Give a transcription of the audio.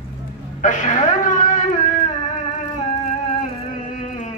أشهد أن.